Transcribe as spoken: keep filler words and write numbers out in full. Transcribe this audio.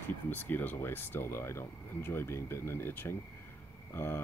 Keep the mosquitoes away still, though. I don't enjoy being bitten and itching. Uh,